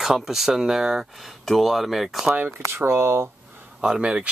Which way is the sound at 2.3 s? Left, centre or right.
Right.